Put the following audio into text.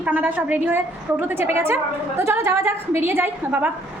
Canada সব ready হয়ে টোটোতে চেপে গেছে। তো চলো যাওয়া যাক, বেরিয়ে যাই। বাবা।